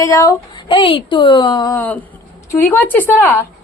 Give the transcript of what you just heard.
যাও। এই তো চুরি করছিস তোরা?